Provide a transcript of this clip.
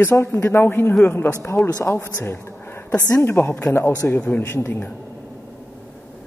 Wir sollten genau hinhören, was Paulus aufzählt. Das sind überhaupt keine außergewöhnlichen Dinge.